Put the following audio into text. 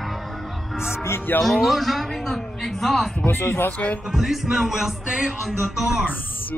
Speed yellow. Do not driving the exhaust, please. The policeman will stay on the door.